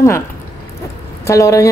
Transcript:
Kalau orang.